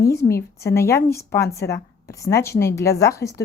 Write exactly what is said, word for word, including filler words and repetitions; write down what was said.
Організмів – це наявність панцира, призначений для захисту.